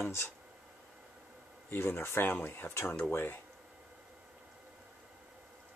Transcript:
Even their family have turned away.